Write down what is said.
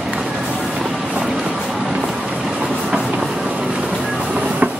(no speech)